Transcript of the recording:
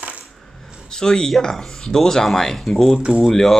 So yeah, those are my go-to lure.